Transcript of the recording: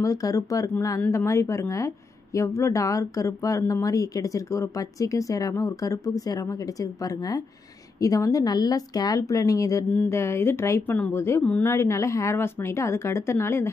போது கருப்பாக இருக்கும்ல, அந்த மாதிரி பாருங்கள் எவ்வளோ டார்க் கருப்பாக இருந்த மாதிரி கிடச்சிருக்கு. ஒரு பச்சைக்கும் சேராமல் ஒரு கருப்புக்கும் சேராமல் கிடச்சிருக்கு பாருங்கள். இதை வந்து நல்லா ஸ்கேல்பில் நீங்கள் இந்த இது ட்ரை பண்ணும்போது முன்னாடி நாளே ஹேர் வாஷ் பண்ணிவிட்டு அதுக்கு அடுத்த நாள் இந்த